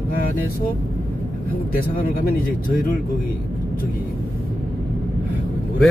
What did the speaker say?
관에서 한국 대사관을 가면 이제 저희를 거기 저기.